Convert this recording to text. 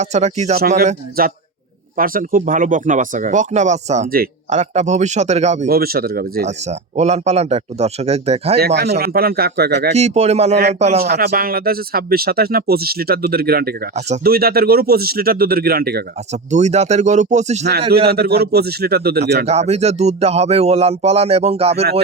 বাচ্চাটা কি জাত সঙ্গে মানে? জাত পার্সেন্ট খুব ভালো বকনা বাচ্চা কাকা। বকনা বাচ্চা। জি। আর একটা ভবিষ্যতের গাভী। ভবিষ্যতের গাভী, জি। আচ্ছা, ওলান পালানটা একটু দর্শকের দেখাই। দেখান উলান পালান কাক কয় কাকা। কি পরিমাণ ওলান পালান একদম সারা আছে? বাংলাদেশে 26 27 না 25 লিটার দুধের গ্যারান্টি কাকা। আচ্ছা। দুই দাঁতের গরু 25 লিটার দুধের গ্যারান্টি কাকা। আচ্ছা, দুই দাঁতের গরু 25 লিটার। হ্যাঁ, দুই দাঁতের গরু 25 লিটার দুধের গ্যারান্টি। গাভী যে দুধটা হবে ওলান পালান এবং গাভীর। হ্যাঁ।